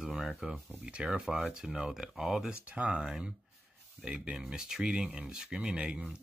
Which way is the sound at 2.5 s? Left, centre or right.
Centre.